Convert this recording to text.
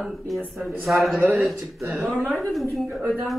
Diye söylemişlerdi. Sargıların ilk çıktı. Normal dedim çünkü ödem.